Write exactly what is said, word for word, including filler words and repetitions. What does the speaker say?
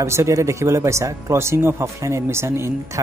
তাৰপিছত ইয়াতে দেখিবলৈ পাইছা, closing of offline admission in.